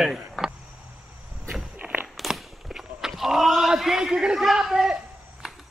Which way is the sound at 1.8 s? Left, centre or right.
Centre.